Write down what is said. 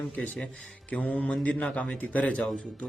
એમ કહે છે કે હું મંદિરના કામેથી ઘરે જાઉં છું. તો